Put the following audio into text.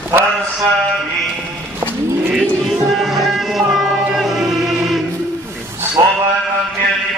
Pan z wami. Słowa Ewangelii.